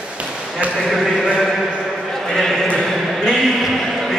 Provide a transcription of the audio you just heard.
Gyertek középre, legyetek szívesek. Please.